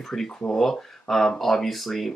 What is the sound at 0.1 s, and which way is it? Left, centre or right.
Speech, centre.